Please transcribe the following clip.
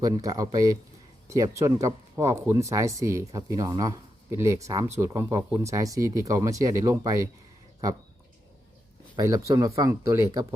เพิ่นก็เอาไปเทียบชนกับพ่อขุนสายสี่ครับพี่น้องเนาะเป็นเลข3สูตรของพ่อขุนสายสี่ที่เก่ามาเชียร์ได้ลงไปครับ ไปรับชมรับฟังตัวเลขกับ